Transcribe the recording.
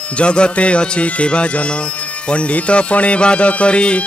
ଜଗତେ ଅଛି କେବା ଜନ ପଣ୍ଡିତ ପଣେ ବାଦ କରି।